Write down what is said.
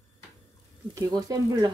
익히고 센 불로.